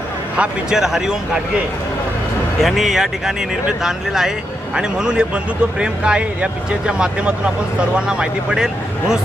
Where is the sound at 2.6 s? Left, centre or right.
Centre.